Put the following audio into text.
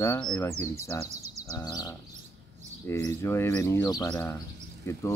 Evangelizar. Yo he venido para que todo